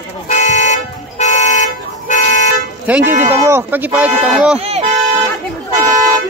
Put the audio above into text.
Thank you ti tang o, ka kipak ti tang o.